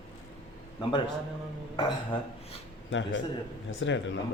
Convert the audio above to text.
Number. ಹಾಂ, ಹೆಸರು ಹೇಳ್ರಿ. ನಂಬರ್.